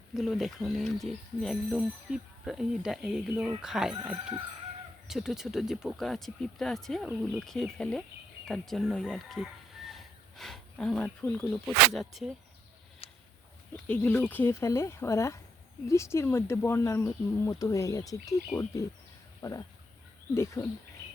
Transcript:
এগুলো দেখুন, এই যে একদম পিঁপড়া এগুলো খায় আর কি। ছোট ছোট যে পোকা আছে, পিঁপড়া আছে, ওগুলো খেয়ে ফেলে, তার জন্যই আর কি আমার ফুলগুলো পচে যাচ্ছে। এগুলোও খেয়ে ফেলে ওরা। বৃষ্টির মধ্যে বন্যার মতো হয়ে গেছে, কি করবে ওরা দেখুন।